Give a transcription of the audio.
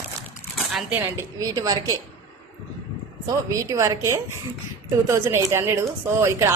అంతేనండి, వీటి వరకే. సో వీటి వరకే 2800. సో ఇక్కడ.